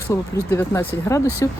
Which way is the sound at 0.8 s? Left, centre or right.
Left.